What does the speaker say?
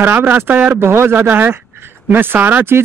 ख़राब रास्ता यार बहुत ज़्यादा है। मैं सारा चीज़।